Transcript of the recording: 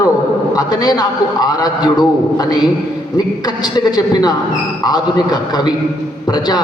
అతనే నాకు ఆరాధ్యుడు అని నిక్కచ్చితగా చెప్పిన ఆధునిక కవి, ప్రజా.